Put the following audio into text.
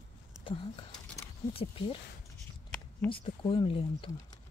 Так, и теперь мы стыкуем ленту.